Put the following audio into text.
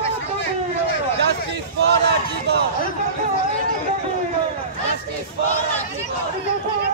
Justice for RG Kar. Justice for RG Kar.